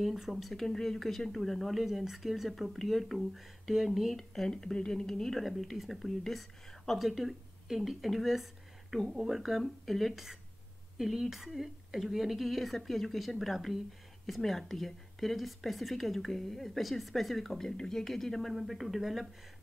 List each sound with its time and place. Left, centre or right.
0.0 s speech: centre